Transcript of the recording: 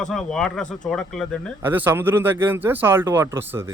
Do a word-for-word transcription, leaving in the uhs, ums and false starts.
Water అసలు చూడక్కర్లేదండి. అదే సముద్రం దగ్గర నుంచే సాల్ట్ వాటర్ వస్తుంది.